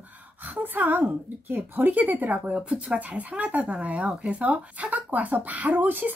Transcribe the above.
항상 이렇게 버리게 되더라고요. 부추가 잘 상하다잖아요. 그래서 사갖고 와서 바로 씻어.